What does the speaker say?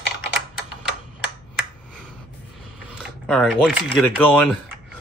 All right, once you get it going,